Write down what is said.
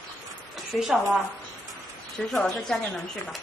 水少了，水少了再加点冷水吧。